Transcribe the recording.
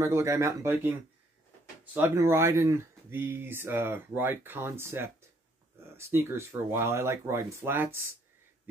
Regular Guy Mountain Biking. So I've been riding these Ride Concept sneakers for a while. I like riding flats.